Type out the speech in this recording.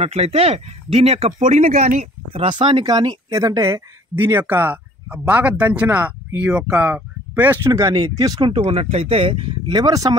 ఉన్నట్లయితే దీని యొక్క పొడిని కానీ రసాన్ని కానీ లేదంటే దీని యొక్క బాగా దంచిన ఈ యొక్క పేస్ట్ని కానీ తీసుకుంటూ ఉన్నట్లయితే లివర్.